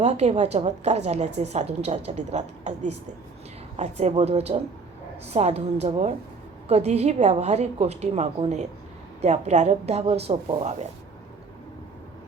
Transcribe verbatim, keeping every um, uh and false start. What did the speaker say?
केव्हा चमत्कार झाल्याचे साधूंच्या चरित्रात दिसते. आजचे बोधवचन: साधूंजवळ कधीही व्यावहारिक गोष्टी मागू नयेत, त्या प्रारब्धावर सोपवाव्यात.